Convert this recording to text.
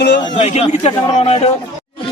మీకు ఎందుకు ఇచ్చారు చంద్రబాబు నాయుడు?